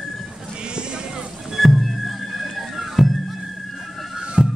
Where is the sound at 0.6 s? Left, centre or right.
Right.